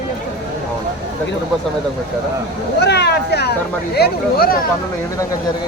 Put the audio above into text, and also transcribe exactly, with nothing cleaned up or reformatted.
అవునా? అంటే కుటుంబ సమేతంగా వచ్చారా సార్? మరి ఈ సంవత్సరం పనులు ఏ విధంగా జరిగాయి?